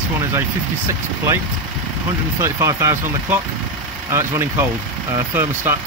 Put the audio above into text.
This one is a 56 plate, 135,000 on the clock. It's running cold. Thermostat.